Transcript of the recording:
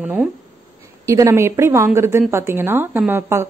இதை நம்ம எப்படி வாங்குறதுன்னு பார்த்தீங்கன்னா, நம்ம